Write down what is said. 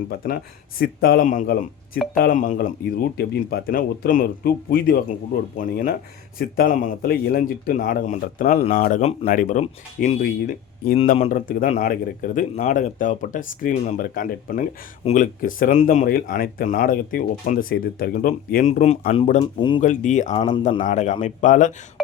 பார்த்தீங்கன்னா சித்தாலமங்கலம். இது ரூட் எப்படின்னு பார்த்தீங்கன்னா உத்திரமேரூர் டு புய்திவாக்கம் கூட்டு ரோடு போனீங்கன்னா சித்தாலமங்கலத்தில் இளஞ்சிட்டு நாடக மன்றத்தினால் நாடகம் நடைபெறும். இன்று இந்த மன்றத்துக்கு தான் நாடகம் இருக்கிறது. நாடகம் தேவைப்பட்ட ஸ்க்ரீன் நம்பரை கான்டாக்ட் பண்ணுங்கள். உங்களுக்கு சிறந்த முறையில் அனைத்து நாடகத்தையும் ஒப்பந்தம் செய்து தருகின்றோம். என்றும் அன்புடன் உங்கள் டி ஆனந்த நாடக அமைப்பாளர்.